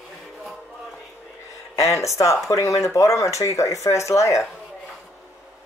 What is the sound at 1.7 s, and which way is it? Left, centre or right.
Speech, left.